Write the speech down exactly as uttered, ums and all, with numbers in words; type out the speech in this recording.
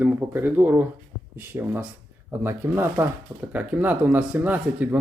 Йдемо по коридору. І ще у нас одна кімната. Отака кімната у нас сімнадцять і дванадцять.